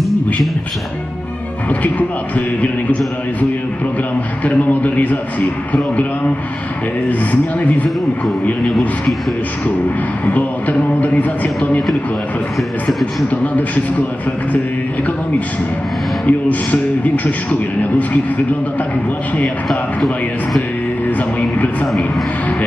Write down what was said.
Zmieniły się na lepsze. Od kilku lat w Jeleniej Górze realizuję program termomodernizacji, program zmiany wizerunku jeleniogórskich szkół, bo termomodernizacja to nie tylko efekt estetyczny, to nade wszystko efekt ekonomiczny. Już większość szkół jeleniogórskich wygląda tak właśnie jak ta, która jest za moimi plecami.